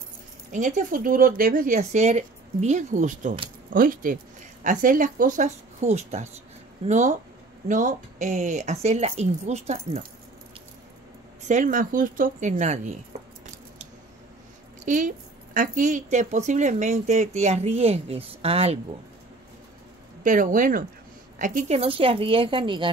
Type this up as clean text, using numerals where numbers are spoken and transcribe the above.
En este futuro debes de hacer bien justo, ¿oíste? Hacer las cosas justas, no hacerla injusta, no. Ser más justo que nadie. Y aquí posiblemente te arriesgues a algo. Pero bueno, aquí que no se arriesga ni gana.